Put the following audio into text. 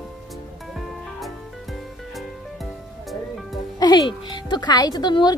ଏଇ ତୁ ଖାଇଛୁ ତ ମୁହଁରେ।